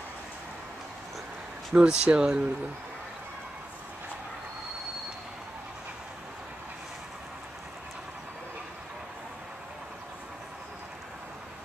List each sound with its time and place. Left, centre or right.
1.7 s speech: right